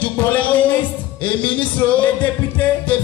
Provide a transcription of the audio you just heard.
Pour les ministres, Et ministres, les députés,